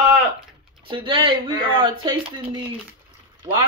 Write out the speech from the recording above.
Today we are tasting these.